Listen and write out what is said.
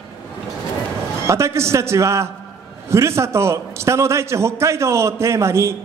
私たちはふるさと北の大地北海道をテーマに。